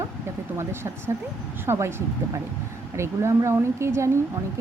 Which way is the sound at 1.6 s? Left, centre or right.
Right.